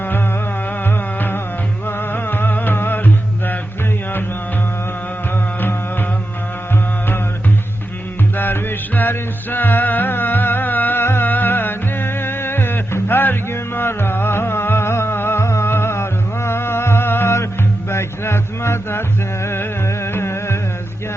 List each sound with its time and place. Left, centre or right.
1.9 s music: left
9.0 s music: left